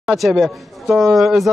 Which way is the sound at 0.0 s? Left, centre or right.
Centre.